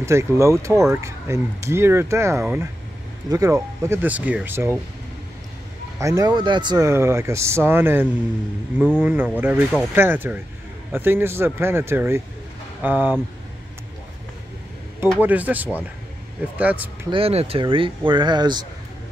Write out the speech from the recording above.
Take low torque and gear it down. Look at this gear. So I know that's like a sun and moon or whatever you call it, planetary. I think this is a planetary. But what is this one? If that's planetary, where it has